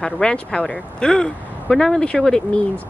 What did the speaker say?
Ranch powder. We're not really sure what it means.